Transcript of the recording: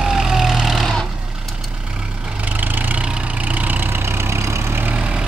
(no speech)